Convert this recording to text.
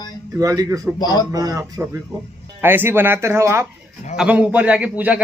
दिवाली की शुभकामनाएं आप सभी को। ऐसी बनाते रहो आप। अब हम ऊपर जाके पूजा।